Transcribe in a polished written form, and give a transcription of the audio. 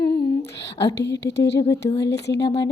అటు ఇటు తిరుగుతూ అలసిన మన.